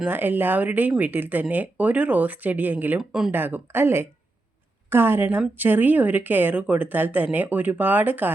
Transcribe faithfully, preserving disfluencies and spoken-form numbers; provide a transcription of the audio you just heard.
എല്ലാവരുടെയും വീട്ടിൽ തന്നെ ഒരു റോസ് ചെടിയെങ്കിലും ഉണ്ടാകും, അല്ലേ? കാരണം ചെറിയൊരു കെയർ കൊടുത്താൽ തന്നെ ഒരുപാട് കാലം.